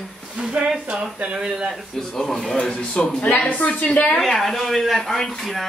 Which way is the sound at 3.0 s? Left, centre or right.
Centre.